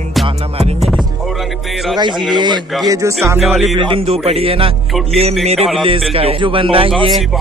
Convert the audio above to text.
ताना मारेंगे। तो गाइस ये जो सामने वाली बिल्डिंग दो पड़ी है ना, ये मेरे विलेज का है। जो बंदा है ये।